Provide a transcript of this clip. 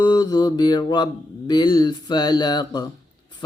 বিরাব্বিল ফালাক।